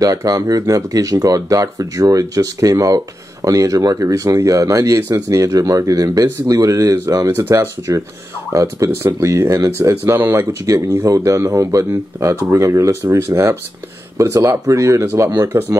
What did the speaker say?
Com here with an application called Dock4Droid. Just came out on the Android market recently, 98 cents in the Android market. And basically what it is, it's a task switcher, to put it simply. And it's not unlike what you get when you hold down the home button to bring up your list of recent apps. But it's a lot prettier and it's a lot more customizable.